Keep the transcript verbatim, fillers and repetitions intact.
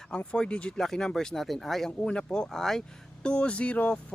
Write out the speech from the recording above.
Ang four-digit lucky numbers natin ay, ang una po ay two zero.